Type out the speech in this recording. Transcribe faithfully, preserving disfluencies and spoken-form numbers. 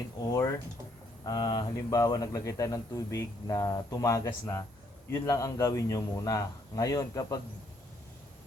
Or uh, halimbawa naglagay tayo ng tubig na tumagas na, yun lang ang gawin nyo muna. Ngayon, kapag